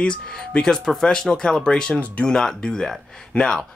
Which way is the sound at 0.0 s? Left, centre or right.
Centre.